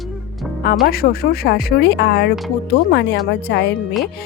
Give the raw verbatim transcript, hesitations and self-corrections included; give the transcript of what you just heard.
আমার শ্বশুর শাশুড়ি আর পুতু মানে আমার জায়ের মেয়ে।